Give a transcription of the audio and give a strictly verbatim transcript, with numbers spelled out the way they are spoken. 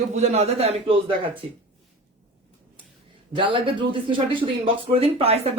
বোঝা না যায়, তাই আমি ক্লোজ দেখাচ্ছি। যার লাগবে দ্রুত স্ক্রিনশটটি শুধু ইনবক্স করে দিন। প্রাইস থাকবে।